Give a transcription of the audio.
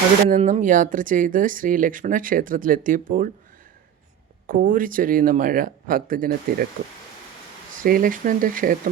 അവിടെ നിന്നും യാത്ര ചെയ്ത് ശ്രീ ലക്ഷ്മണ ക്ഷേത്രത്തിലെത്തിയപ്പോൾ കോരിച്ചൊരിയുന്ന മഴ, ഭക്തജന തിരക്കും. ശ്രീലക്ഷ്മണന്റെ ക്ഷേത്രം.